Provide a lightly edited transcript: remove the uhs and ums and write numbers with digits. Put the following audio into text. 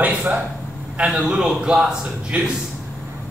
Wafer and a little glass of juice.